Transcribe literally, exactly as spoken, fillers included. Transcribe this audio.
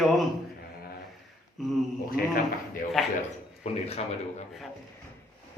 ม ครับ อืม โอเคครับอ่ะเดี๋ยวเผื่อคนอื่นเข้ามาดูครับผม ครับ